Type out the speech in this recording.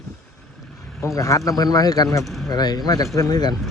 ผมก็หัดนำเพิ่นมาคือกันครับ อะไรมาจากเพิ่นคือกัน